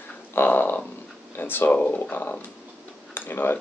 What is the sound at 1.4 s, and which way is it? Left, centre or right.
Speech, left.